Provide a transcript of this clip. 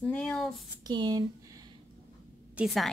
Snailskin design.